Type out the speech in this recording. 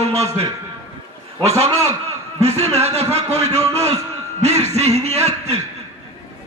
Olmazdı. O zaman bizim hedefe koyduğumuz bir zihniyettir.